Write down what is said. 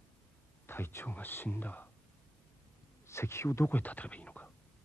隊長が死んだ。石碑をどこへ建てればいいのか。